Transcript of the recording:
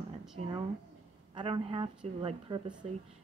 You know? I don't have to, like, purposely.